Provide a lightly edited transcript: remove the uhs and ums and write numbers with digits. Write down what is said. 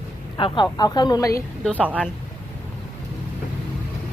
เอาเครื่องนู้นมาดิ ดูสองอัน